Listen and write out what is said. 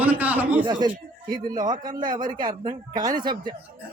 కాలము. ఇది అసలు ఇది లోకంలో ఎవరికి అర్థం కాని సబ్జెక్ట్.